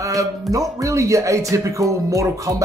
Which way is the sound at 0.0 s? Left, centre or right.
Right.